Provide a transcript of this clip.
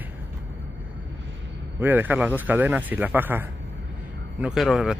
Voy a dejar las dos cadenas y la faja. No quiero.